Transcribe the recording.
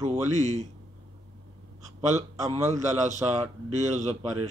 ولی خپل عمل د لاسه ډیر زه.